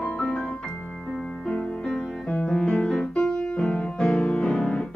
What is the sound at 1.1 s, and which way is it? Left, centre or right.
Music, centre.